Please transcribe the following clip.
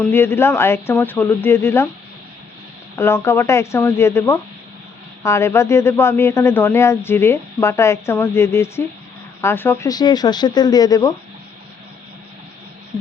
দিয়ে দিলাম, আর 1 চামচ হলুদ দিয়ে দিলাম, লঙ্কা বাটা 1 চামচ দিয়ে দেবো। আর এবার দিয়ে দেবো আমি এখানে ধনে আর জিরে বাটা 1 চামচ দিয়ে দিয়েছি। আর সবশেষে সর্ষের তেল দিয়ে দেবো।